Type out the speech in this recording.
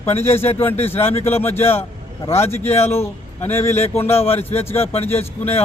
పనిచేసేటువంటి శ్రామికుల మధ్య రాజకీయాలు అనేవి లేకుండా వారి స్వేచ్ఛగా పనిచేసుకునే.